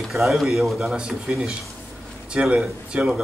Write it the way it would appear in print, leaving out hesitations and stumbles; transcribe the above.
Kraju i evo danas je finiš cijeloga.